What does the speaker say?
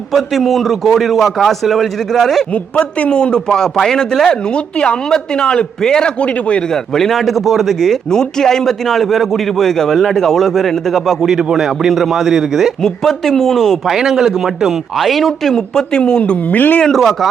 33 கோடி ரூபாய் காசு செலவழிச்சிருக்கிறாரு. 33 பயணத்துல 154 பேரை கூட்டிட்டு போயிருக்காரு. வெளிநாட்டுக்கு போறதுக்கு 154 பேரை கூட்டிட்டு போயிருக்காரு. வெளிநாட்டுக்கு அவ்வளவு பேர் என்னத்துக்கப்பா கூட்டிட்டு போனேன் அப்படின்ற மாதிரி இருக்குது. 33 பயணங்களுக்கு மட்டும் 533 மில்லியன் ரூபாய்.